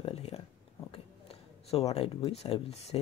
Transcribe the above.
Here. Okay, so what I do is I will say.